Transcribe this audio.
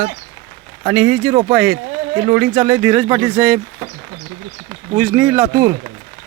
आणि ही जी रोपं आहेत, हे लोडिंग चाललं आहे धीरज पाटील साहेब, उजनी, लातूर.